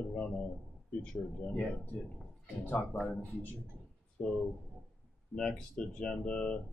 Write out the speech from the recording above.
Put it on a future agenda. Yeah, to talk about it in the future. So next agenda.